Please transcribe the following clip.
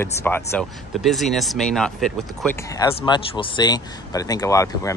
Spot. So the busyness may not fit with the quick as much, we'll see. But I think a lot of people are